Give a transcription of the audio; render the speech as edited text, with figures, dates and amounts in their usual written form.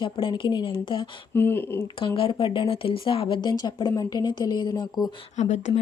చెప్పడానికి నేను ఎంత కంగారు పడ్డానో తెలుసా? అబద్ధం చెప్పడం అంటేనే తెలియదు నాకు. అబద్ధం.